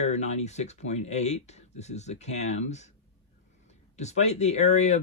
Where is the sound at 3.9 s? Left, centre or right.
Left.